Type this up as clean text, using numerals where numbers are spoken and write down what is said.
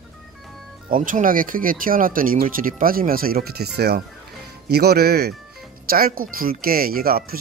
엄청나게 크게 튀어나왔던 이물질이 빠지면서 이렇게 됐어요. 이거를 짧고 굵게 얘가 아프지.